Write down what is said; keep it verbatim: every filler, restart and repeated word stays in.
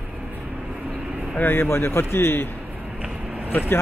그러니까 이게 뭐 이제 걷기 걷기.